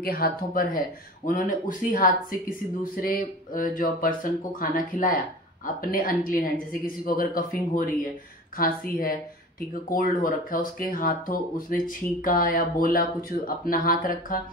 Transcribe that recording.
के हाथों पर है, उन्होंने उसी हाथ से किसी दूसरे जो पर्सन को खाना खिलाया अपने अनक्लीन हैंड, जैसे किसी को अगर कफिंग हो रही है, खांसी है, ठीक है, कोल्ड हो रखा है, उसके हाथों उसने छींका या बोला कुछ, अपना हाथ रखा।